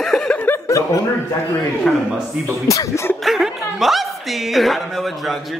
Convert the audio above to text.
The owner decorated kind of musty, but we... Musty? I don't know what drugs you're